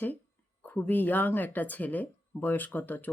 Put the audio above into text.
খুবই ইয়াং একটা ছেলে, বয়স কত?